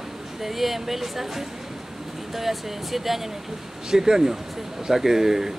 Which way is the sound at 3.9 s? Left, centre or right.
Centre.